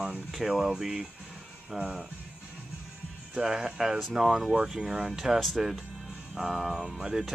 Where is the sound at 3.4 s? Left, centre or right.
Centre.